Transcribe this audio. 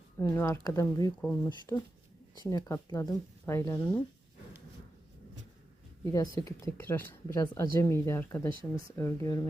Önü arkadan büyük olmuştu. İçine katladım paylarını. Biraz söküp tekrar, biraz acemiydi arkadaşımız örgü örme.